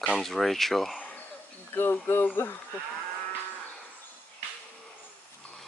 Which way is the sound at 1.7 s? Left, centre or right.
Left.